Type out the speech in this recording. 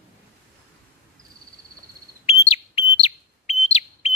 (no speech)